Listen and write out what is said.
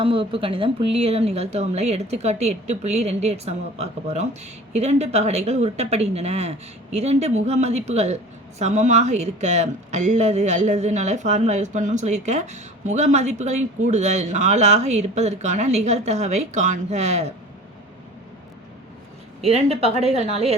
வகுப்பு கணிதம் புள்ளியியலும் நிகழ்த்தகவும்ல எடுத்துக்காட்டு 8.28 சம பார்க்க போகிறோம். இரண்டு பகடைகள் உருட்டப்படுகின்றன. இரண்டு முகமதிப்புகள் சமமாக இருக்க அல்லதுனால ஃபார்முலா யூஸ் பண்ணணும்னு சொல்லியிருக்கேன். முகமதிப்புகளின் கூடுதல் 4ஆக இருப்பதற்கான நிகழ்தகவை காண்க. இரண்டு பகடைகள்னாலே.